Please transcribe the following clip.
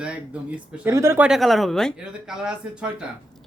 একদম স্পেশাল। এর ভিতরে কয়টা কালার হবে ভাই? এটাতে কালার আছে 6টা।